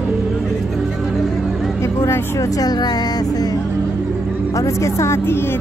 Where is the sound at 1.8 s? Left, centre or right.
Left.